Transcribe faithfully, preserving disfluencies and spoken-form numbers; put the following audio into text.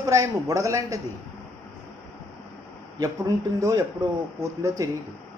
అభిప్రాయము బుడగలాంటిది, ఎప్పుడుంటుందో ఎప్పుడు పోతుందో తెలియదు.